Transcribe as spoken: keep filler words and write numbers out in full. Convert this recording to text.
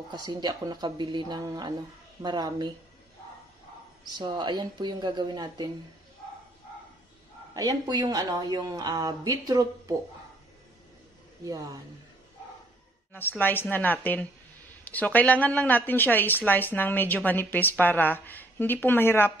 Kasi hindi ako nakabili ng ano, marami. So, ayan po yung gagawin natin. Ayan po yung ano, yung uh, beetroot po. Yan. Na-slice na natin. So, kailangan lang natin siya i-slice ng medyo manipis para hindi po mahirap.